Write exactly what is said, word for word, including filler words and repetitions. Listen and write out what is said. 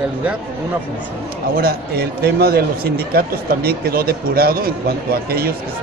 Realidad una función. Ahora, el tema de los sindicatos también quedó depurado en cuanto a aquellos que